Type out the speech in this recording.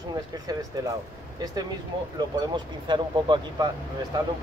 Un esqueje de este lado. Este mismo lo podemos pinzar un poco aquí para restarle un